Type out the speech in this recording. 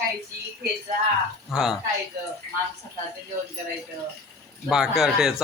खायची, ठेचा खायचं, माणसासारखं जेवण करायचं. भाकर, ठेचा.